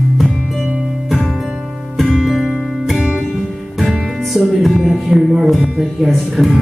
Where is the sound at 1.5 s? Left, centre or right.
Centre.